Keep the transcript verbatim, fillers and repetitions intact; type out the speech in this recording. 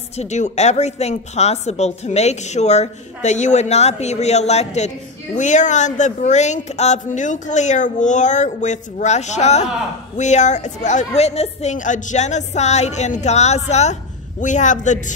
To do everything possible to make sure that you would not be reelected. We are on the brink of nuclear war with Russia. We are witnessing a genocide in Gaza. We have the